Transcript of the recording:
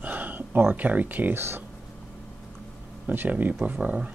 Or carry case, whichever you prefer.